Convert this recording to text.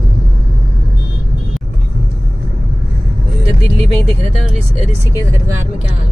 जो दिल्ली में ही दिख रहे थे और ऋषिकेश हरिद्वार में क्या हाल।